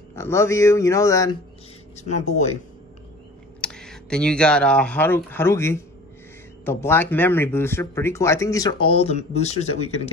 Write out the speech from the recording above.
I love you. You know that. He's my boy. Then you got Harugi, the Black Memory Booster. Pretty cool. I think these are all the boosters that we can